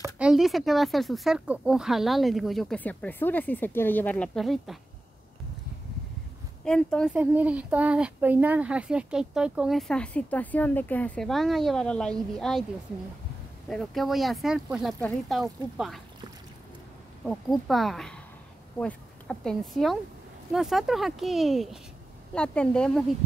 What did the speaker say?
Él dice que va a hacer su cerco. Ojalá, le digo yo, que se apresure si se quiere llevar la perrita. Entonces, miren, todas despeinadas. Así es que ahí estoy con esa situación de que se van a llevar a la Ivy. Ay, Dios mío. Pero ¿qué voy a hacer? Pues la perrita ocupa pues atención. Nosotros aquí la atendemos y